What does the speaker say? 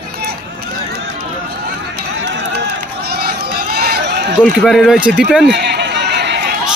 গোলকিপারে রয়েছে দীপেন।